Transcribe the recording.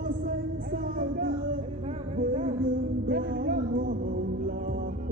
Xanh sao được với những đóa hoa hồng là.